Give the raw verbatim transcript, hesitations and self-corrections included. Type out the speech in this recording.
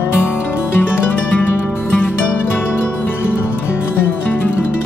(no speech)